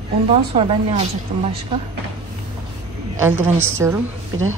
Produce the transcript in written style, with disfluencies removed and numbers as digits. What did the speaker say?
Ondan sonra ben ne alacaktım başka? Eldiven istiyorum. Bir de.